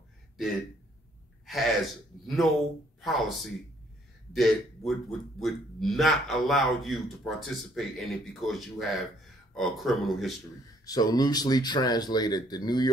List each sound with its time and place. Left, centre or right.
1.4 s a man's voice: centre
10.9 s speech: centre